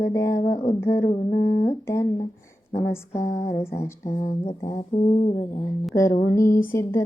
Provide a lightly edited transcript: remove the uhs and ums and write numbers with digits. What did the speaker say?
द्यावा उद्धरून त्यांना. नमस्कार साष्टांग त्या पूर्वजांना. करुणी सिद्ध.